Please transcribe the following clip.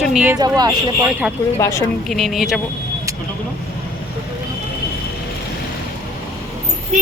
নিয়ে যাব, আসলে পরে ঠাকুরের বাসন কিনে নিয়ে যাব।